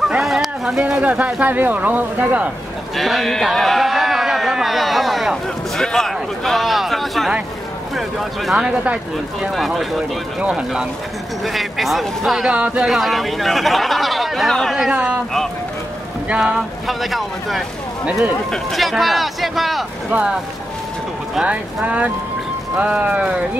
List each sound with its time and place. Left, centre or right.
0.2 s a sound: centre
0.8 s speech: centre
3.0 s a sound: centre
7.9 s speech: centre
8.6 s speech: centre
9.4 s speech: centre
11.4 s speech: centre
12.4 s speech: centre
12.8 s speech: centre
14.9 s speech: centre
16.3 s speech: centre
20.1 s speech: centre
21.4 s speech: centre